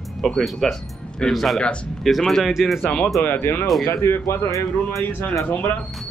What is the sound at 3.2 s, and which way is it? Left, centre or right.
Speech, left.